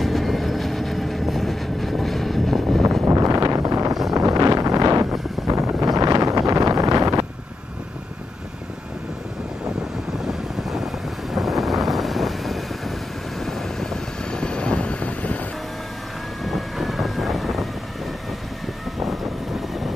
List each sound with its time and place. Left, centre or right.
0.0 s vehicle: centre
3.1 s wind noise: right
3.5 s vehicle: right
4.1 s wind noise: right
5.9 s wind noise: right
11.3 s vehicle: centre; by 15.3 s left
16.4 s vehicle: centre
18.9 s vehicle: centre